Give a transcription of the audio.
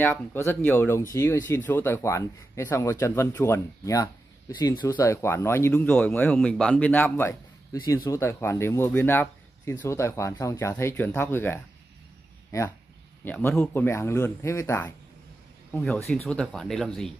Có rất nhiều đồng chí xin số tài khoản, thế xong rồi Trần Văn Chuồn nha, cứ xin số tài khoản nói như đúng rồi, mấy hôm mình bán biến áp vậy, cứ xin số tài khoản để mua biến áp, xin số tài khoản xong chả thấy chuyển thóc gì cả nha, mẹ mất hút con mẹ hàng lươn thế mới tài, không hiểu xin số tài khoản để làm gì.